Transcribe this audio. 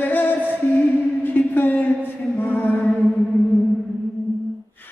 Ci pensi mai?